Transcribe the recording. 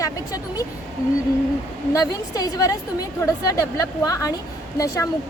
त्यापेक्षा तुम्ही नवीन स्टेजवरच तुम्ही थोडंसं डेव्हलप व्हा आणि नशामुक्त.